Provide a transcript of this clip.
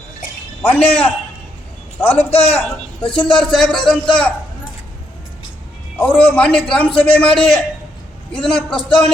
ಮಾನ್ಯ ತಾಲೂಕಾ ತಹಸೀಲ್ದಾರ್ ಸಾಹೇಬರಾದಂಥ ಅವರು ಮಾನ್ಯ ಗ್ರಾಮ ಸಭೆ ಮಾಡಿ ಇದನ್ನ ಪ್ರಸ್ತಾವನೆ.